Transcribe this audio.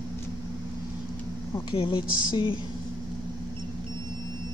Okay, let's see.